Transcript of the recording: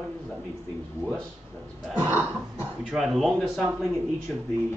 That made things worse. That was bad. We tried a longer sampling in each of the